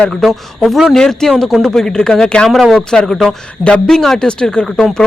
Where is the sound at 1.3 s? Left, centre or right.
Centre.